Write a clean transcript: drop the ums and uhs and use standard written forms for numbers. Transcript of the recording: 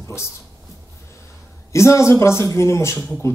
Po prostu. I znalazłem pracę w Gminnym Ośrodku Kultury.